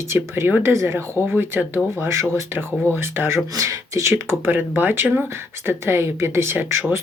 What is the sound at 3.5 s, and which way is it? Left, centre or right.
Speech, right.